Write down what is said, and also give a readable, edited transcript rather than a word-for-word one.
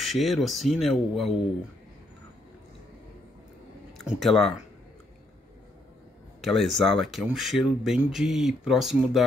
Cheiro assim, né? O que ela exala, que é um cheiro bem de próximo